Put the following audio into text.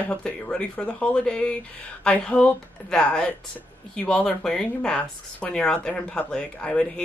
I hope that you're ready for the holiday. I hope that you all are wearing your masks when you're out there in public. I would hate